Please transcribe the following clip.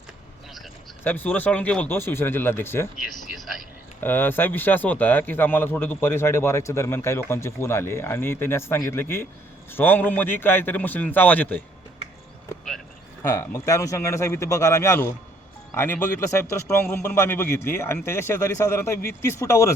नमस्कार नमस्कार. साहेब, सूरज साळुंके बोलतो, शिवसेना जिल्हाध्यक्ष. येस, आहे. साहेब, विषय असा होता की आम्हाला थोडे दुपारी 12:30च्या दरम्यान काही लोकांचे फोन आले आणि त्यांनी असं सांगितलं की स्ट्रॉंग रूममध्ये काहीतरी मशीनचा आवाज येतोय. बरं बरं. हां, मग त्या अनुषंगाने साहेब इथे बघायला आम्ही आलो आणि बघितलं साहेब, तर स्ट्रॉंग रूम पण आम्ही बघितली आणि त्याच्या शेजारी साधारणतः 20-30 फुटावरच.